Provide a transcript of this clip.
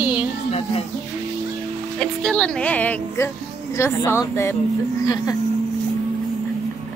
It's not healthy. It's still an egg. Just salted.